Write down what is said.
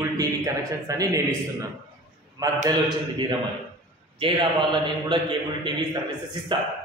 TV connections అని నేను ఇస్తున్నాను. మధ్యలో వచ్చింది వీరమణి. జహీరాబాద్లో నేను కూడా cable TV services ఇస్తాను.